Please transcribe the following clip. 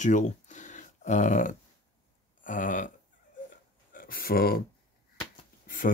Dual for